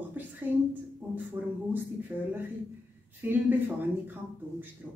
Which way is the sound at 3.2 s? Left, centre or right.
Centre.